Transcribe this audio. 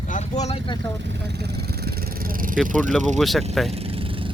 हे पुढलं बघू शकताय.